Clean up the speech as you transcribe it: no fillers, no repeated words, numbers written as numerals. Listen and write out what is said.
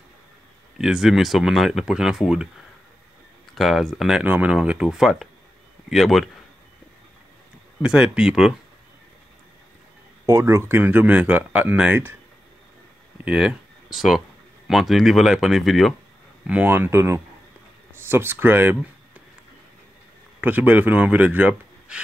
You see me, so I not eat no portion of food. Because at night now I don't want to get too fat. Yeah, but beside people, outdoor cooking in Jamaica at night. Yeah, so I want to leave a like on the video. I want to subscribe, touch the bell if you want video drop.